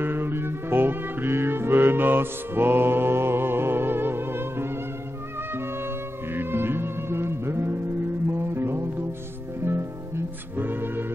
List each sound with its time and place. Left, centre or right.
0.0 s music: right